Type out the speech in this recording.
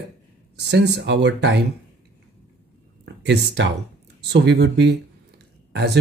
Since our time is tau, so we would be